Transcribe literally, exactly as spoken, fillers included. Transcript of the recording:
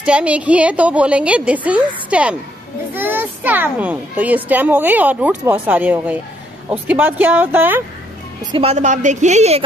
Stem एक ही है तो बोलेंगे this is stem. This is stem. तो ये स्टेम हो गई और रूट्स बहुत सारी हो गई। उसके बाद क्या होता है? उसके बाद अब आप देखिए ये एक।